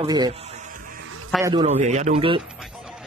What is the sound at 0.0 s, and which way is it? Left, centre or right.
Speech, centre.